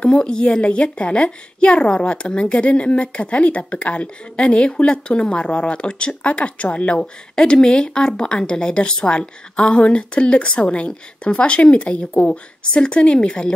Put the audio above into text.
ደግሞ የለየት ያለ የአሯሯጥ መንገድን መከተል ይጠብቃል። እኔ ሁለቱንም አሯሯጦች አውቃቸዋለሁ። እድሜ 41 ላይ ደርሷል። አሁን ትልቅ ሰው ነኝ። ትንፋሽ የሚጠይቁ፣ ስልትን የሚፈልጉ።